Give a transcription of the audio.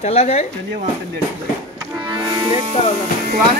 चला जाए। चलिए वहाँ पे लेट। लेट का होगा।